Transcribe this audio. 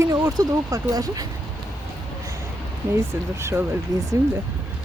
Yine Orta Doğu Parklar. Neyse dur şuraları gezeyim de.